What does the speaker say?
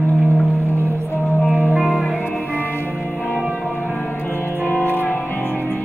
(no speech)